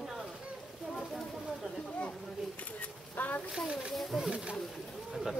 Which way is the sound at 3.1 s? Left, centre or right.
Left.